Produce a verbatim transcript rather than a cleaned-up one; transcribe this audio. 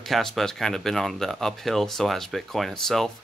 Kaspa has kind of been on the uphill, so has Bitcoin itself.